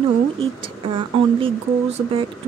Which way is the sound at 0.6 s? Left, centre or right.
Right.